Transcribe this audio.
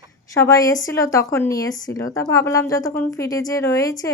সবাই এসেছিলো তখন নিয়ে এসেছিলো। তা ভাবলাম যতক্ষণ ফ্রিজে রয়েছে।